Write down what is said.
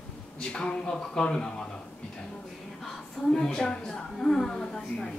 時間がかかるなまだみたいな。あ、そうなっちゃうんだ。うん、確かに。